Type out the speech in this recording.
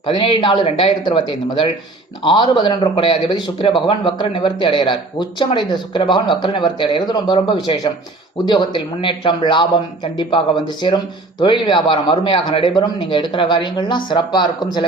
17/4/2025 முதல் 6/11 குடைய அதிபதி சுக்கிர பகவான் வக்ர நிவர்த்தி அடைகிறார். உச்சமடைந்த சுக்கிர பகவான் வக்ர நிவர்த்தி அடைகிறது ரொம்ப ரொம்ப விசேஷம். உத்தியோகத்தில் முன்னேற்றம், லாபம் கண்டிப்பாக வந்து சேரும். தொழில் வியாபாரம் அருமையாக நடைபெறும். நீங்கள் எடுக்கிற காரியங்கள்லாம் சிறப்பாக இருக்கும். சில